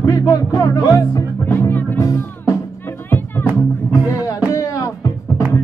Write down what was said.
B-Boy Kronos. Yeah.